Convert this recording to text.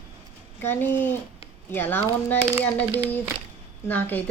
కానీ ఎలా ఉన్నాయి అన్నది నాకైతే.